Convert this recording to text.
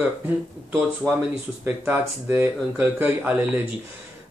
Toți oamenii suspectați de încălcări ale legii.